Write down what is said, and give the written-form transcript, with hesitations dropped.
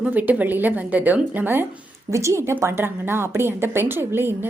விட்டு வெளியில் வந்ததும் நம்ம விஜய் என்ன பண்ணுறாங்கன்னா அப்படி அந்த பென்ட்ரைவில் என்ன